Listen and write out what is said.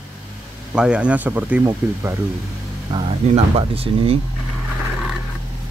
Layaknya seperti mobil baru. Nah, ini nampak di sini.